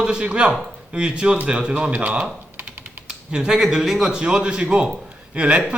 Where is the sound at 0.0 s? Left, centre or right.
Centre.